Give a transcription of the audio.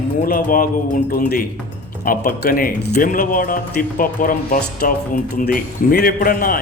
మూలవాగు ఉంటుంది. ఆ పక్కనే వేములవాడ తిప్పాపురం బస్ స్టాప్ ఉంటుంది. మీరు ఎప్పుడన్నా